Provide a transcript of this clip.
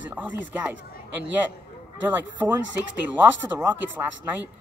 And all these guys. And yet, they're like 4-6. They lost to the Rockets last night.